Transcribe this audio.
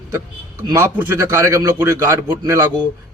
तर महापुरुषाच्या कार्यक्रमाला कुठे गाठबूट नाही लागू.